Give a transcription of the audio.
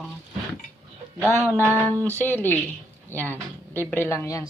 Dahon ng sili. Yan. Libre lang yan.